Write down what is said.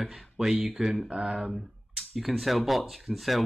where you can sell bots, you can sell